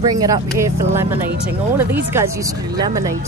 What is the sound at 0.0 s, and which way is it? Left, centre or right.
Speech, centre.